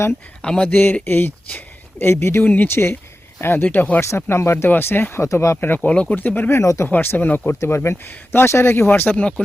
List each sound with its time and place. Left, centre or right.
0.4 s speech: centre
0.7 s speech: left
4.0 s speech: left
5.2 s speech: left
5.5 s speech: left
6.8 s speech: left